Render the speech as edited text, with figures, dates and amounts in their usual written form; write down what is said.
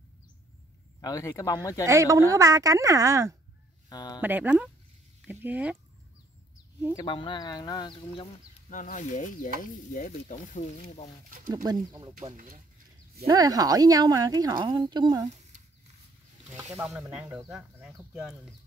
Ừ thì cái bông ở trên. Ê, bông nó có ba cánh à. Mà đẹp lắm. Đẹp ghê. Cái bông nó cũng giống nó dễ bị tổn thương như bông lục bình. Bông lục bình vậy đó. Nó là họ với nhau mà, cái họ chung mà. Này, cái bông này mình ăn được á, mình ăn khúc trên.